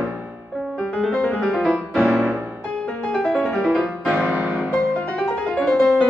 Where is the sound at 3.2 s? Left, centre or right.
Centre.